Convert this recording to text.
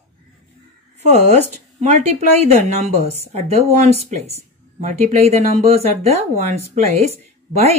First, multiply the numbers at the ones place. Multiply the numbers at the ones place by